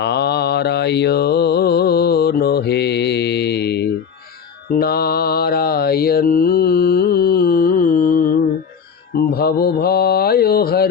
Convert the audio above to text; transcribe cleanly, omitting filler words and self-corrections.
নারায়ণ হে নারায়ণ ভব ভয়।